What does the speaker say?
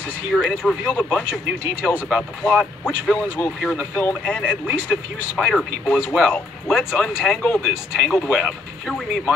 Is here, and it's revealed a bunch of new details about the plot, which villains will appear in the film, and at least a few spider people as well. Let's untangle this tangled web. Here we meet